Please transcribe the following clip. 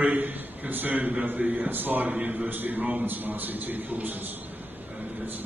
Very concerned about the slide in university enrolments in ICT courses. It's